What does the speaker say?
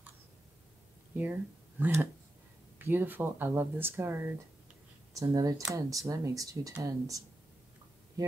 Here. Beautiful. I love this card. It's another 10, so that makes two tens.